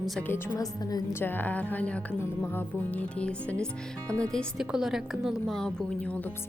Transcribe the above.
Geçmezden önce eğer hala kanalıma abone değilseniz bana destek olarak kanalıma abone olup